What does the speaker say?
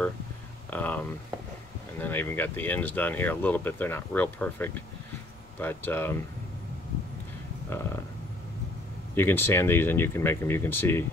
And then I even got the ends done here a little bit. They're not real perfect, but you can sand these and you can make them. You can see